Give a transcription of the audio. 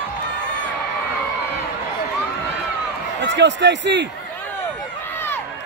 Let's go, Stacy!